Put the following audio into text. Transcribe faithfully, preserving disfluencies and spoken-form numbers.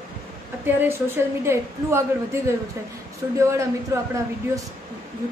અત્યારે social media એટલું આગળ વધી ગયું છે, સ્ટુડિયોવાળા મિત્રો આપણા વિડીયોઝ.